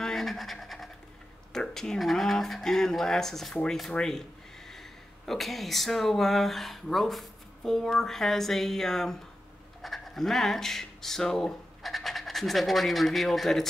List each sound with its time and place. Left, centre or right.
0.0 s scratch: centre
1.5 s speech: centre